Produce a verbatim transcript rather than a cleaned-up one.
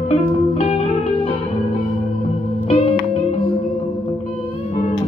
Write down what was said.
(no speech)